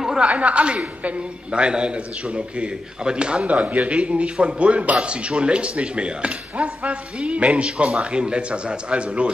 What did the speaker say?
Oder einer Allee, wenn... Nein, nein, das ist schon okay. Aber die anderen, wir reden nicht von Bullen, Babsi, schon längst nicht mehr. Was, wie? Mensch, komm, mach hin, letzter Satz, also los.